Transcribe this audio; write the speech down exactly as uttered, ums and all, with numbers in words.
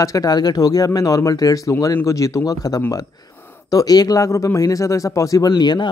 आज का टारगेट हो गया, अब मैं नॉर्मल ट्रेड्स लूँगा और इनको जीतूंगा, ख़त्म बात। तो एक लाख रुपए महीने से तो ऐसा पॉसिबल नहीं है ना।